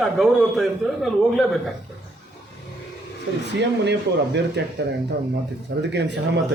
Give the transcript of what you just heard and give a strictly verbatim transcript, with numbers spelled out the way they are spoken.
ಆ ಗೌರವ ಇರ್ತದೆ, ನಾನು ಹೋಗಲೇಬೇಕಾಗ್ತದೆ. Sir, C M Muniyappa ಅವರು ಅಭ್ಯರ್ಥಿ ಆಗ್ತಾರೆ ಅಂತ ಒಂದು ಮಾತಿತ್ತು ಸರ್, ಅದಕ್ಕೆ ಏನು ಸಹಮತ?